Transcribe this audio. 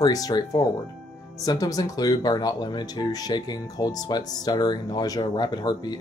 Pretty straightforward. Symptoms include, but are not limited to, shaking, cold sweats, stuttering, nausea, rapid heartbeat,